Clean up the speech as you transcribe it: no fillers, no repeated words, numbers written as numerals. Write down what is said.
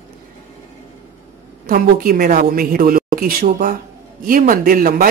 थंबों की मेहराबों में हिंडोलों की शोभा। ये मंदिर लंबाई